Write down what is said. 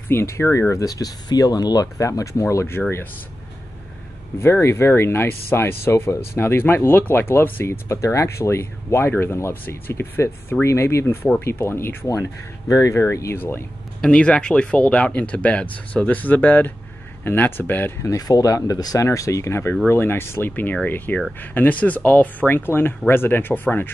The interior of this just feel and look that much more luxurious. Very, very nice size sofas. Now these might look like love seats, but they're actually wider than love seats. You could fit 3, maybe even 4 people in each one very, very easily. And these actually fold out into beds. So this is a bed, and that's a bed, and they fold out into the center so you can have a really nice sleeping area here. And this is all Franklin residential furniture.